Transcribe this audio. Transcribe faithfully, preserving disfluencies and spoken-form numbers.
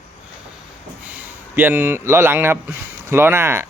เปลี่ยนล้อหลังนะครับ ล้อหน้า